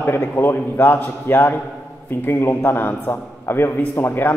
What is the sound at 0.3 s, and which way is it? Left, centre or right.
A man's voice, left.